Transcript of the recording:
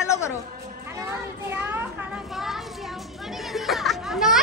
Hello करो।